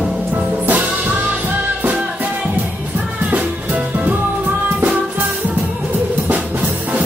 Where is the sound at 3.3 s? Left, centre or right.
Right.